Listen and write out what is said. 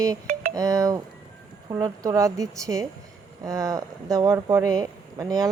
ফুলের তোড়া দিচ্ছে, দেওয়ার পরে মানে।